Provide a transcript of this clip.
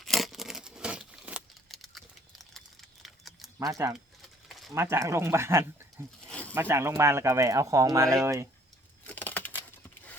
มาจากโรงพยาบาล มาจากโรงพยาบาลแล้วก็แวะเอาของมาเลย